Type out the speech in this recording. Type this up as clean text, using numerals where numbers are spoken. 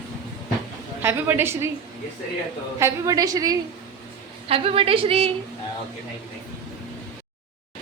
Happy birthday Shri. Happy birthday Shri. Happy birthday Shri. Okay, thank you, thank you.